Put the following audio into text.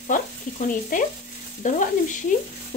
كي يكون يطيب دروك نمشي.